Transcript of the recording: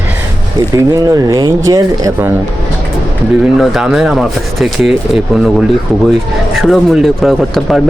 এই বিভিন্ন রেঞ্জের এবং বিভিন্ন দামের আমার কাছ থেকে এই পণ্যগুলি খুবই সুলভ মূল্যে ক্রয় করতে পারবেন।